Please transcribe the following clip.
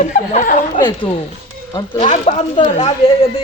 তো।